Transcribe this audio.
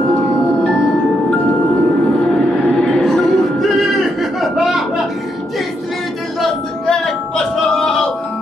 Ух ты! Действительно, снег пошел!